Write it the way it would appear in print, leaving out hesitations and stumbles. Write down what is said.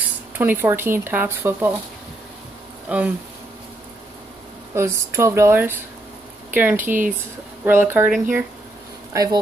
2014 Topps football. It was $12. Guarantees relic card in here.